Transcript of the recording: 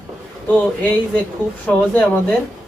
তো এই যে খুব সহজে আমাদের।